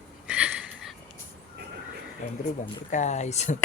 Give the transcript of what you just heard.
ಬಂದರು ಬಂದರು ಕಾಯ್ಸ್.